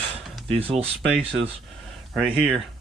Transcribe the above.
These little spaces right here.